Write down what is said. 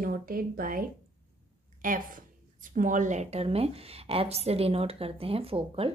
Denoted by F, small letter में F से denote करते हैं फोकल।